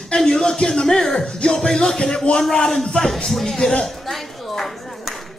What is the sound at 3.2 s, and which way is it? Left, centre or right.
Music, centre.